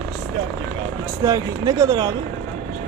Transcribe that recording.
İkisi de erkek abi. İkisi de erkek. Ne kadar abi?